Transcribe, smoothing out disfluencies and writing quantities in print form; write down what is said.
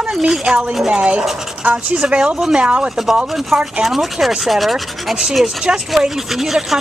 And meet EllieMae. She's available now at the Baldwin Park Animal Care Center, and she is just waiting for you to come